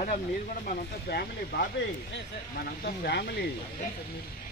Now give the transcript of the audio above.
మీరు కూడా మనంతా ఫ్యామిలీ బాబీ, మనంతా ఫ్యామిలీ.